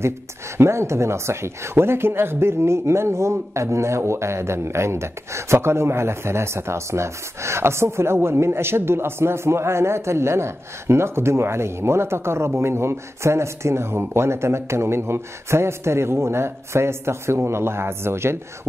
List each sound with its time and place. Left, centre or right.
0.6 s speech: right